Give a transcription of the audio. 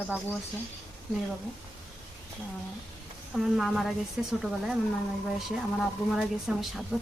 বাবু আছে, মেয়ে বাবু। আমার মা মারা গেছে ছোটোবেলায়, আমার 9 মাস বয়সে। আমার আব্বু মারা গেছে আমার 7 বছর।